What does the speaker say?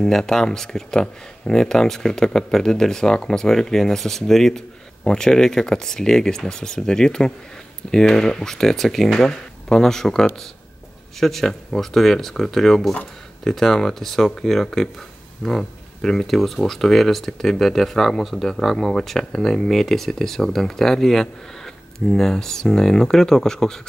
Ne tam skirta. Jinai tam skirta, kad per didelis vakuumas variklyje nesusidarytų. O čia reikia, kad slėgis nesusidarytų ir už tai atsakinga. Panašu, kad šičia vožtuvėlis, kur turėjo būt. Tai ten va tiesiog yra kaip, nu, primityvus vožtuvėlis, tik tai be diafragmos, o diafragma va čia. Jinai mėtėsi tiesiog dangtelyje, nes jinai nukrito, kažkoks.